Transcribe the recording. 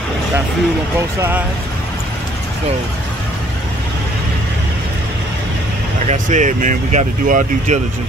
Got fuel on both sides. So, like I said, man, we got to do our due diligence.